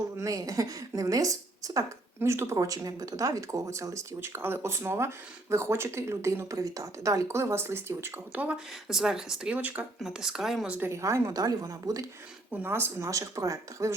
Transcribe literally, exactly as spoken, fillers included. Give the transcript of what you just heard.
Не, не вниз, це так, між прочим, якби то, да, від кого ця листівочка, але основа, ви хочете людину привітати. Далі, коли у вас листівочка готова, зверху стрілочка, натискаємо, зберігаємо, далі вона буде у нас в наших проектах. Ви